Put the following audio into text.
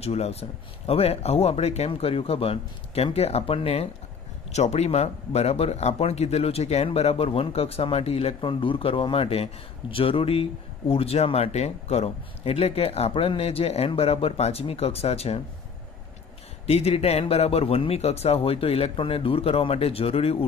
Joule આવશે. હવે આવું આપણે કેમ કર્યું ખબર? કેમ કે આપણને ચોપડીમાં બરાબર આ પણ કીધેલું છે કે એન બરાબર 1 કક્ષામાંથી ઇલેક્ટ્રોન દૂર કરવા માટે જરૂરી ઉર્જા માટે કરો. એટલે કે આપણને જે એન બરાબર પાંચમી કક્ષા છે, તે જ રીતે એન બરાબર વનમી કક્ષા હોય તો ઇલેક્ટ્રોનને દૂર કરવા માટે જરૂરી.